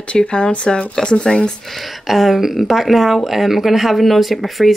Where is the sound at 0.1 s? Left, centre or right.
Left.